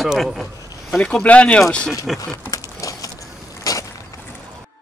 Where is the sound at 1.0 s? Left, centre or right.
Centre.